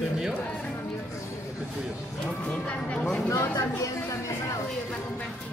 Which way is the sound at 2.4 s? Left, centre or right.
Centre.